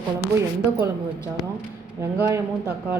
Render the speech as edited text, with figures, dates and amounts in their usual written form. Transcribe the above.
குழம்பு எந்த குழம்பு வச்சாலும் வெங்காயமும் தக்காளி.